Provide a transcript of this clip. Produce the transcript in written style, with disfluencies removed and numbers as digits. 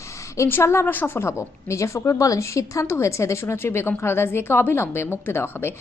ইনশাআল্লাহ আমরা সফল হব। মির্জা ফখরুল বলেন, সিদ্ধান্ত হয়েছে দেশনেত্রী বেগম খালেদা জিয়াকে অবিলম্বে মুক্তি দেওয়া হবে।